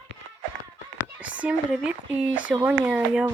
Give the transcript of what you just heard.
Всім привіт! І сьогодні я